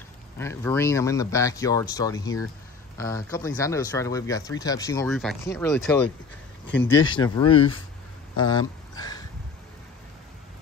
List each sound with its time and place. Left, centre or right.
0.4 s speech: centre